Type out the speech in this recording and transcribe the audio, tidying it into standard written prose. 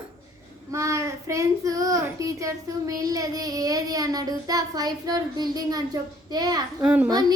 మా friends, teachers మీ ఇల్లు ఏది ఏది అని అడిగితే 5 ఫ్లోర్ బిల్డింగ్ అని చెప్తే అవునమ్మా.